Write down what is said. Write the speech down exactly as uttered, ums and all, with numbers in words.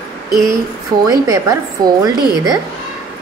ഈ foil paper fold ചെയ്ത്.